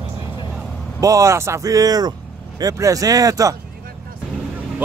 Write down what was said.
Bora, Saveiro! Representa!